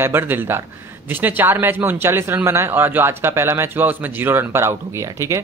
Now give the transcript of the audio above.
खैबर दिलदार, जिसने 4 मैच में 39 रन बनाए और जो आज का पहला मैच हुआ उसमें 0 रन पर आउट हो गया, ठीक है।